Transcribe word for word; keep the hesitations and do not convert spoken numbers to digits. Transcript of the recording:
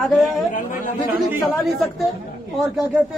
गया है, बिजली चला नहीं सकते और क्या कहते।